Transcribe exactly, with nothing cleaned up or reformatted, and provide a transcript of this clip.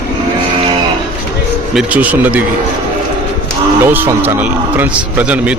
మీరు చూస్తున్నది Ghouse farm channel. Friends, present మీ.